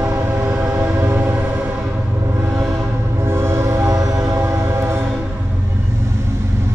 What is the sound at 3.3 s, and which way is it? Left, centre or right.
Train, right.